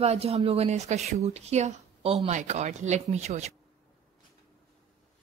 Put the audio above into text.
बाद जो हम लोगों ने इसका शूट किया, oh my God, let me show.